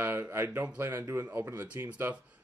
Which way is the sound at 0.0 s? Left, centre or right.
Right.